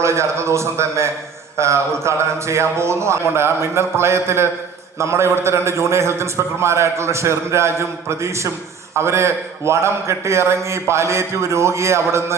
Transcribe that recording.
College അടുത്ത ദിവസം തന്നെ ഉദ്ഘാടനം ചെയ്യാൻ പോകുന്നു. അതുകൊണ്ട് ആ മിന്നൽ പ്രളയത്തിൽ നമ്മുടെ ഇവിടുത്തെ രണ്ട് ജൂനിയർ ഹെൽത്ത് ഇൻസ്പെക്ടർമാരായിട്ടുള്ള ഷെറിൻ രാജും പ്രതീഷും അവര് വടം കെട്ടിയിറങ്ങി പാലിയേറ്റീവ് രോഗിയെ അവിടുന്ന്